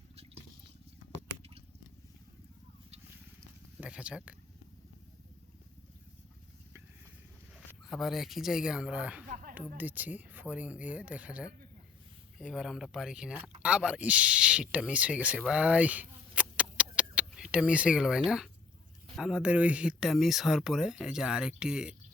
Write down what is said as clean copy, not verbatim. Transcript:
দেখা যাক, আবার একই জায়গায় আমরা টোপ দিচ্ছি ফরিং দিয়ে, দেখা যাক এবার আমরা পারি কিনা। আবার ইস, হিটটা মিস হয়ে গেছে ভাই, হিটটা মিস হয়ে গেল ভাই না। আমাদের ওই হিটটা মিস হওয়ার পরে এই যে আরেকটি।